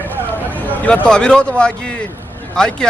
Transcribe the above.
ಇವತ್ತು ಅವಿರೋಧವಾಗಿ ಆಯ್ಕೆ.